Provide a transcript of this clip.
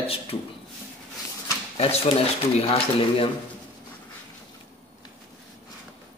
H2, H1 H2 यहाँ से लेंगे हम।